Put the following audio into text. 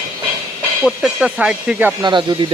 প্রত্যেকটা সাইড থেকে আপনারা যদি